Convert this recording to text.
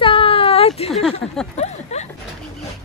साथ।